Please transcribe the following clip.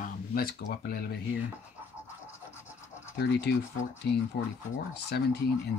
Let's go up a little bit here. 32, 14, 44, 17, and